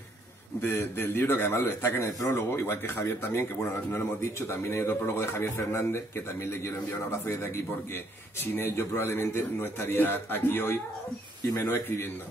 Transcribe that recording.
Del libro, que además lo destaca en el prólogo, igual que Javier también, que bueno, no lo hemos dicho, también hay otro prólogo de Javier Fernández, que también le quiero enviar un abrazo desde aquí porque sin él yo probablemente no estaría aquí hoy y menos escribiendo.